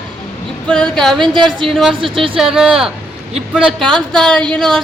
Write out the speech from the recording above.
ఇప్పుడు Avengers universe చూశారు, ఇప్పుడు కాంతార యూనివర్స్.